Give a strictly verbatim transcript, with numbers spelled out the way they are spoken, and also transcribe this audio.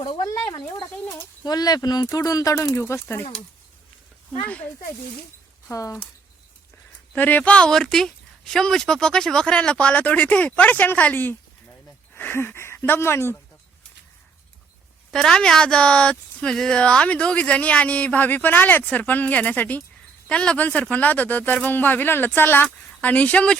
थोडं वल्ल आहे म्हणा, एवढं काही नाही. बोललाय पण मग तुडून ताडून घेऊ कस तरी. सांगायचं आहे ते बी. हा, तर हे पहा वरती शंभूच पप्पा कसे बकऱ्यांना पाला तोडीते, पडशान खाली दम्मानी. तर आम्ही आज अं, म्हणजे आम्ही दोघी जणी आणि भाभी पण आल्यात सरपण घेण्यासाठी, त्यांना पण सरपण लावत होतं. तर मग भाभीला म्हणलं चला आणि शंभूच.